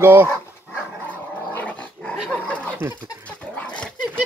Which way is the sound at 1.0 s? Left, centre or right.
Left.